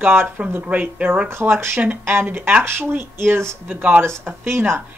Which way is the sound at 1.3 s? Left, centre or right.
Right.